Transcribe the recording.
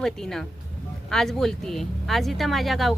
वतीनं आज बोलतीये. आज इथं माझ्या गाव.